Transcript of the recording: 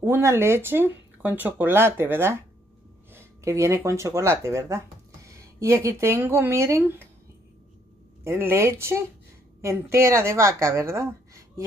Una leche con chocolate, ¿verdad? Que viene con chocolate, ¿verdad? Y aquí tengo, miren, leche entera de vaca, ¿verdad? Y